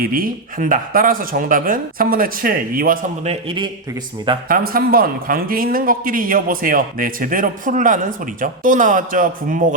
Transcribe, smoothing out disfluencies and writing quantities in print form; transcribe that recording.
비례한다. 따라서 정답은 3분의 7, 2와 3분의 1이 되겠습니다. 다음 3번 관계 있는 것끼리 이어보세요. 네, 제대로 풀라는 소리죠. 또 나왔죠. 분모가.